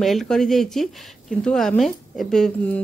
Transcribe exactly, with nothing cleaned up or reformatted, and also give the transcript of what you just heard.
Melt କରିଯାଇଛି, କିନ୍ତୁ ଆମେ ଏବେ।